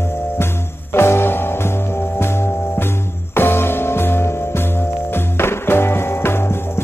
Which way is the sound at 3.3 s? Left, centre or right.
Left.